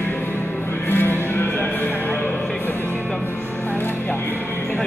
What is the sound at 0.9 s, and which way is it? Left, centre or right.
Music, left.